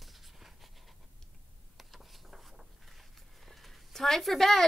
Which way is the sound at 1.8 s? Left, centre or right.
Centre.